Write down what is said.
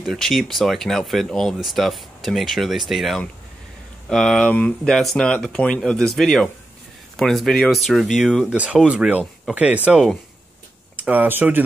They're cheap, so I can outfit all of this stuff to make sure they stay down. That's not the point of this video. The point of this video is to review this hose reel. Okay, so showed you.